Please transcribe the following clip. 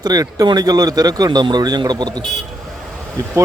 8 മണിക്കുള്ള ഒരു തിരക്കുണ്ട് നമ്മുടെ വിഴിഞ്ഞം കടപ്പുറത്ത്. ഇപ്പോൾ.